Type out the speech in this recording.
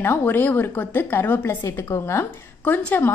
ஒரே ஒரு கொத்து கருவேப்பிலை சேர்த்துக்கோங்க. கொஞ்சமாக.